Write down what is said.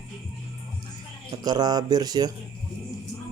Naka-rubber siya.